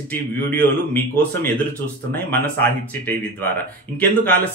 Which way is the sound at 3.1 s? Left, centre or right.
Centre.